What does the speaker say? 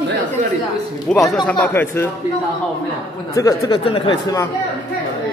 没有，这里不行。吴宝春餐包可以吃。到后面不能。这个真的可以吃吗？